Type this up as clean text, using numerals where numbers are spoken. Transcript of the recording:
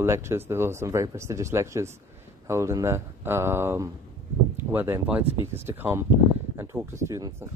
Lectures. There's also some very prestigious lectures held in there, where they invite speakers to come and talk to students and